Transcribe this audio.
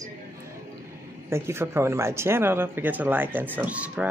Thank you for coming to my channel. Don't forget to like and subscribe.